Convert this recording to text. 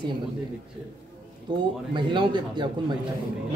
CM बनी है, तो महिलाओं के प्रति, आप खुद महिला हैं।